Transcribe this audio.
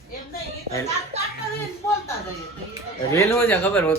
Reel શું છે ખબર? હું.